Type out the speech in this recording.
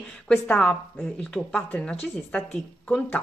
Il tuo partner narcisista ti contatta.